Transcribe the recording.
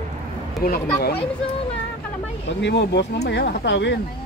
Ako na kumakain. Enzo nga kalamay. Pag ni mo boss, mamaya hatawin.